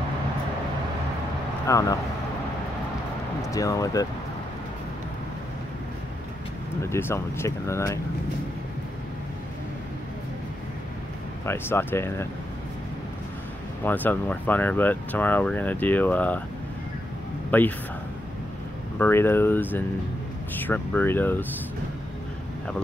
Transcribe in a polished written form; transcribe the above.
I don't know. I'm just dealing with it. I'm going to do something with chicken tonight. Probably saute in it. Wanted something more funner, but tomorrow we're going to do beef burritos and shrimp burritos. Have a